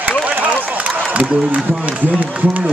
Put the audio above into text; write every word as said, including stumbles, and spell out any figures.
Number eighty-five, Devin Carter.